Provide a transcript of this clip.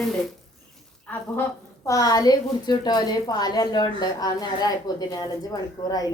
ഉണ്ട്. അപ്പോൾ പാല് കുടിച്ചു വിട്ടോല് പാല് എല്ലാം ഉണ്ട്. ആ നേരം ആയപ്പോ 4-5 മണിക്കൂറായി.